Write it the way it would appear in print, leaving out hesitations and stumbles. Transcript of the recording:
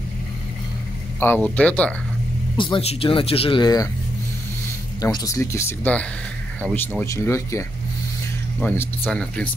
А вот это значительно тяжелее. Потому что слики всегда обычно очень легкие. Но они специально, в принципе,